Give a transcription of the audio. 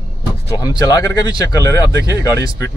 तो हम चला करके भी चेक कर ले रहे हैं। आप देखिए गाड़ी स्पीड।